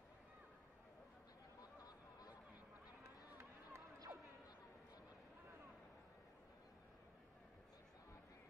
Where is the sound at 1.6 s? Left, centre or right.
Left.